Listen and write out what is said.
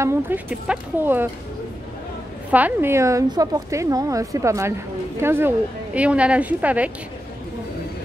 Montré, je n'étais pas trop fan, mais une fois porté, non, c'est pas mal. 15 €. Et on a la jupe avec.